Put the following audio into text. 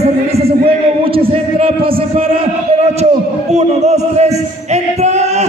Organiza su juego, Buches entra, pase para el 8, 1, 2, 3, entra.